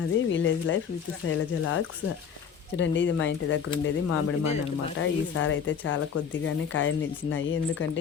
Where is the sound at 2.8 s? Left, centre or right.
Left.